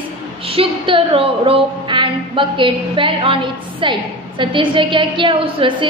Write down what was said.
Shook the rope and bucket fell on its side. Satish ने क्या किया? उस रस्सी।